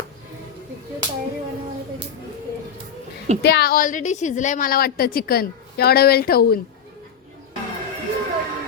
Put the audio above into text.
ते ऑलरेडी शिजलंय मला वाटतं चिकन, एवढा वेळ ठेवून.